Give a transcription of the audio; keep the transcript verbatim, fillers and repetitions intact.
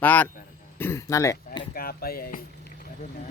บ้าน นั่นแหละ สายกาไปไอ้